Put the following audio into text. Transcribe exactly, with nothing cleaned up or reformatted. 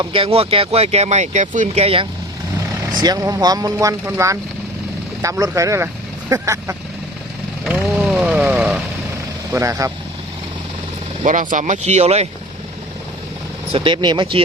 แกงัวแกกล้วยแกไม้แกฟืนแกหยัง เสียงหอมหอมมันมันหวานๆตำรถใครด้วยล่ะ โอ้ คุณนะครับ บ่ต้องสอบมาขี่เอาเลย สเต็ปนี่มาขี่